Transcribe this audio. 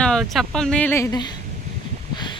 ಚಪ್ಪಲ್ ಮೇಲೆ ಇದೆ.